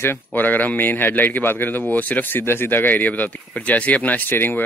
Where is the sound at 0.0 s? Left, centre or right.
Left.